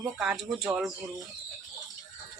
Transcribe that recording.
কাচবো, জল ভরবো।